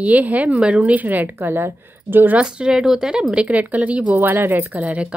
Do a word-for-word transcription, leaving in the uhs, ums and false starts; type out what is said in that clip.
ये है maroonish red colour, जो रस्ट रेड होता है ना, brick red colour, ये वो वाला रेड कलर है।